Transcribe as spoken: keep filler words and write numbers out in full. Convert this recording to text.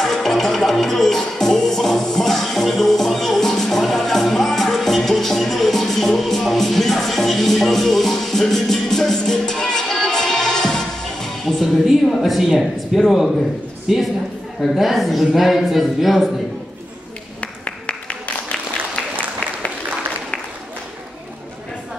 Мусагалиева Асия из первого Г. Песня «Когда зажигаются звезды».